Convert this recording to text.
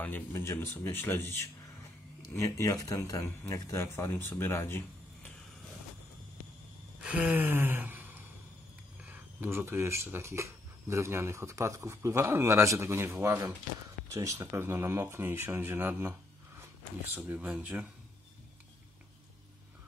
Będziemy sobie śledzić, jak te akwarium sobie radzi. Dużo tu jeszcze takich drewnianych odpadków pływa, ale na razie tego nie wyławiam. Część na pewno namoknie i siądzie na dno. Niech sobie będzie.